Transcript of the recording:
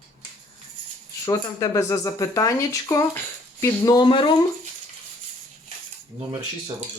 Що там в тебе за запитаннячко під номером? Номер 6 або.